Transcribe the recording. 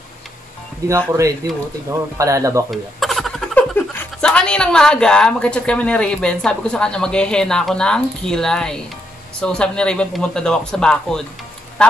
Hindi nga ako ready, oh. Tignan mo, kalalaba ko yan. So, kaninang maaga, magka-chat kami ni Raven. Sabi ko sa kanya, maghehena ako ng kilay. So, sabi ni Raven, pumunta daw ako sa bakod.